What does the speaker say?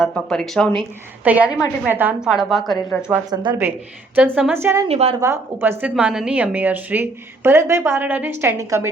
સ્પર્ધાત્મક પરીક્ષાઓની તૈયારી માટે મેદાન ફાળવવા કરેલ રજૂઆત સંદર્ભે જનસમસ્યાને નિવારવા ઉપસ્થિત માનનીય મેયર શ્રી ભરતભાઈ બારડ અને સ્ટેન્ડિંગ કમિટી.